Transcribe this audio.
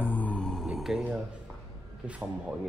Những cái phòng hội nghị.